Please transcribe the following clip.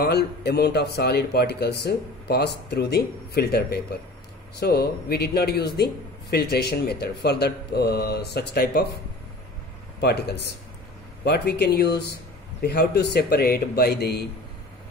Small amount of solid particles pass through the filter paper. So we did not use the filtration method for that such type of particles. What we can use, we have to separate by the